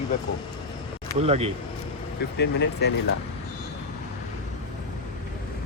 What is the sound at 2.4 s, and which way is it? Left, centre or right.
Speech, left.